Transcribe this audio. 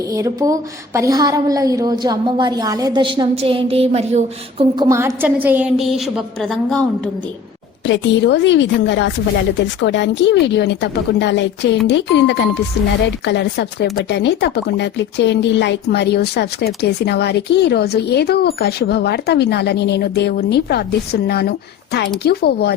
ఎరుపు. పరిహారంలో ఈరోజు అమ్మవారి ఆలయ దర్శనం చేయండి మరియు కుంకుమార్చన చేయండి, శుభప్రదంగా ఉంటుంది. ప్రతిరోజు ఈ విధంగా రాశి ఫలాలు తెలుసుకోవడానికి వీడియోని తప్పకుండా లైక్ చేయండి. క్రింద కనిపిస్తున్న red colour subscribe button ని తప్పకుండా క్లిక్ చేయండి. లైక్ మరియు సబ్స్క్రైబ్ చేసిన వారికి ఈ రోజు ఏదో ఒక శుభవార్త వినాలని నేను దేవుణ్ణి ప్రార్థిస్తున్నాను. Thank you for watching.